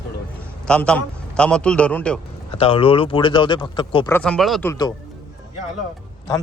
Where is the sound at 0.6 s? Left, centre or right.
Centre.